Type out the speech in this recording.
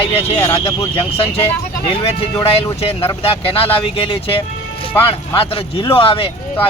Highway છે, Radhanpur junction છે, રેલવેથી જોડાયેલું છે, નર્મદા કેનાલ આવી ગયેલી છે, પણ માત્ર જિલ્લો આવે તો આ.